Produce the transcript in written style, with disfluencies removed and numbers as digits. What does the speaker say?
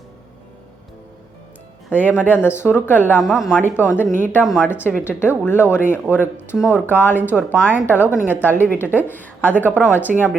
அதே மாதிரி அந்த சுருக்கம் இல்லாமல் மடிப்பை வந்து நீட்டாக மடித்து விட்டுட்டு உள்ளே ஒரு சும்மா ஒரு 1/4 இன்ச்சு ஒரு பாயிண்ட் அளவுக்கு நீங்கள் தள்ளி விட்டுட்டு அதுக்கப்புறம் வச்சிங்க.